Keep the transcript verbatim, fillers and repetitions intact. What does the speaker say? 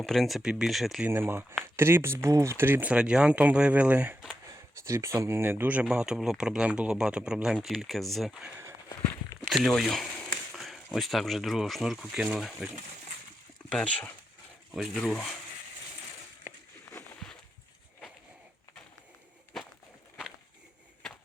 В принципі, більше тлі нема. Тріпс був, тріпс радіантом вивели. З тріпсом не дуже багато було проблем, було багато проблем тільки з тльою. Ось так вже другу шнурку кинули. Ось перша, ось друга.